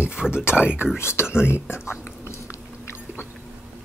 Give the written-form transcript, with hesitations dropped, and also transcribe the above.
For the Tigers tonight.